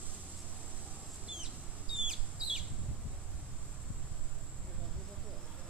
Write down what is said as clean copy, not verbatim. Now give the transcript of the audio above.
(no speech)